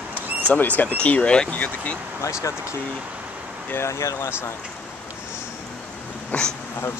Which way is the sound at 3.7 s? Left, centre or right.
Left.